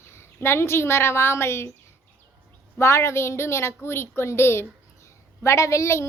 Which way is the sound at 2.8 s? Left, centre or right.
Left.